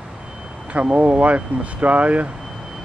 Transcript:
Come all the way from Australia.